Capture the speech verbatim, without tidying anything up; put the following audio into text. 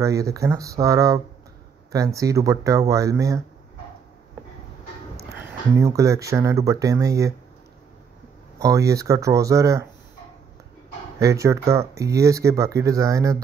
ये देखें ना, सारा फैंसी दुपट्टा वाइल में है, न्यू कलेक्शन है दुपट्टे में ये। और ये इसका ट्राउज़र है एट का। ये इसके बाकी डिज़ाइन है।